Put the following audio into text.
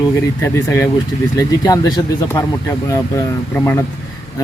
वगैरे इत्यादी सगळ्या गोष्टी दिसल्या, जे की अंधश्रद्धेचा फार मोठ्या प्रमाणात.